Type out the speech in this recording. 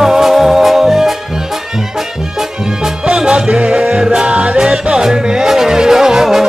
Pongo tierra de por medio.